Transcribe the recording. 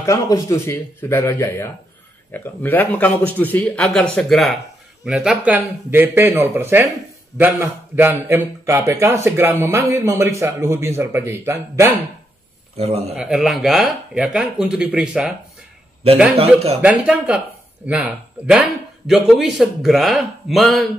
Mahkamah Konstitusi, Saudara Jaya, ya, mendesak Mahkamah Konstitusi agar segera menetapkan DP 0% dan KPK segera memanggil memeriksa Luhut Binsar Panjaitan dan Erlangga, ya kan, untuk diperiksa dan ditangkap. Nah, dan Jokowi segera